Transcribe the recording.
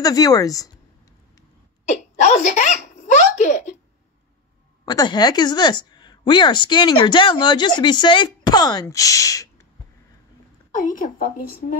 The viewers. Hey, that was it? Fuck it! What the heck is this? We are scanning your download just to be safe. Punch! Oh, you can fucking smash.